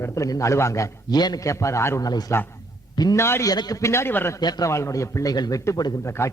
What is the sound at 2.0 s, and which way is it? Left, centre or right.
A man's voice, left.